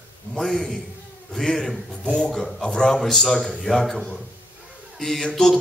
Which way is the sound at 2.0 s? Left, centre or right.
Left.